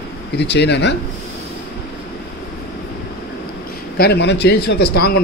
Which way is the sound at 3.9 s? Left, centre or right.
Left.